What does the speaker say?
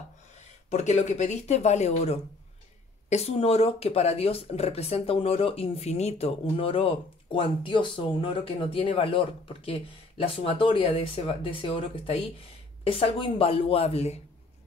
Porque lo que pediste vale oro. Es un oro que para Dios representa un oro infinito, un oro cuantioso, un oro que no tiene valor, porque la sumatoria de ese oro que está ahí es algo invaluable.